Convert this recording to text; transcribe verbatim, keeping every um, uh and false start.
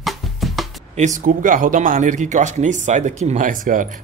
Esse cubo agarrou da maneira aqui que eu acho que nem sai daqui mais, cara.